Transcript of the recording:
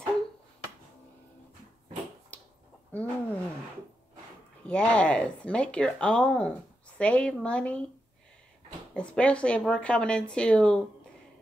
Yes, make your own. Save money, especially if we're coming into